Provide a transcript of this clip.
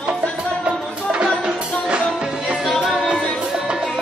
Nos estábamos organizando, estábamos.